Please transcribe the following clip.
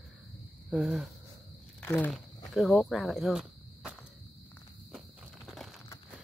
Này, cứ hốt ra vậy thôi.